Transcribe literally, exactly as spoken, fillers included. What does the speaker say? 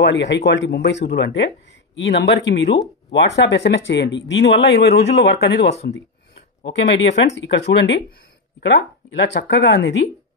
కావాలి high quality Mumbai సూదులు అంటే ఈ నంబర్కి మీరు వాట్సాప్ ఎస్ఎంఎస్ చేయండి. దీనివల్ల ఇరవై రోజుల్లో వర్క్ అనేది వస్తుంది. Okay my dear friends, ఇక్కడ చూడండి, ఇక్కడ ఇలా చక్కగా అనేది.